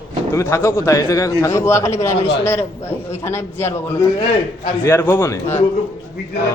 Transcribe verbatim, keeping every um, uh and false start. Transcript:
তুমি থাকো কোথায়? এই জায়গায় থাকো? আমি বোয়াখালী প্রাইমারি স্কুলের ওইখানে জিয়ার ভবনে। জিয়ার ভবনে। হ্যাঁ।